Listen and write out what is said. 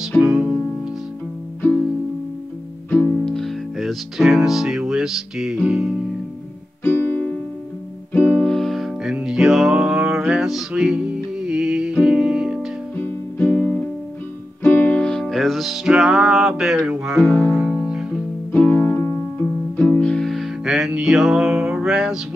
Smooth as Tennessee whiskey, and you're as sweet as a strawberry wine, and you're as